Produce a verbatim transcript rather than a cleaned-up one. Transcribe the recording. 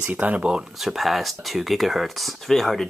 Thunderbolt surpassed two gigahertz. It's really hard to